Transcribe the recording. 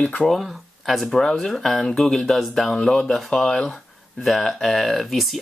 Chrome as a browser, and Google does download the file, the VCIC